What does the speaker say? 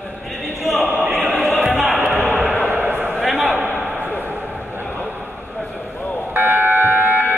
Тайм-аут.